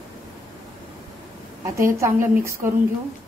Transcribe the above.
आता हे चांगलं मिक्स करून घेऊ.